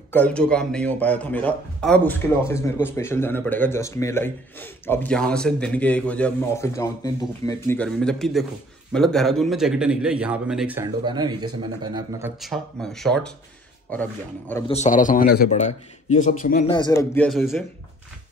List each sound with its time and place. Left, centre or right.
0.1 s a man's voice: centre
12.4 s a man's voice: centre
14.7 s a man's voice: left
16.7 s speech: centre